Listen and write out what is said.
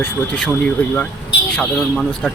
বৃহস্পতি, শনি, রবিবার সাধারণ মানুষ তার।